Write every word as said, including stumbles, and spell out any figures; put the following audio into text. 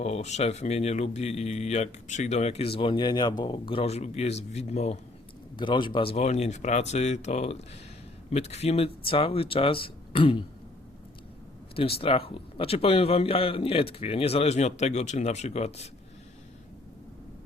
Szef mnie nie lubi i jak przyjdą jakieś zwolnienia, bo groź, jest widmo, groźba zwolnień w pracy, to my tkwimy cały czas w tym strachu. Znaczy powiem wam, ja nie tkwię, niezależnie od tego, czy na przykład.